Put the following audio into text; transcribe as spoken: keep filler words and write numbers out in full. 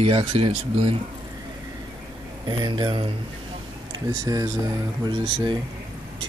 Antioxidants blend. And um, this says, uh, what does it say?